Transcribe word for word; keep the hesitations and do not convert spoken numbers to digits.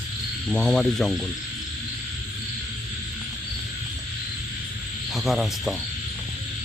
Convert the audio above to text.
মহামারী জঙ্গল, ফাঁকা রাস্তা।